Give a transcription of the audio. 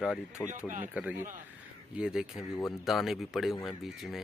आ रही, थोड़ी थोड़ी निकल रही है। ये देखें भी वो दाने भी पड़े हुए हैं बीच में।